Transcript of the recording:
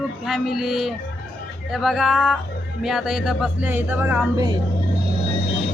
Family, हे बघा, मी आता इथं बसले. इथं बघा आंबे.